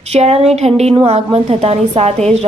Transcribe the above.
શિયાળાની ઠંડીનું આગમન થતાની સાથે જ.